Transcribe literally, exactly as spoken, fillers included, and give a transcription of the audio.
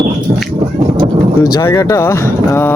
তো জায়গাটা।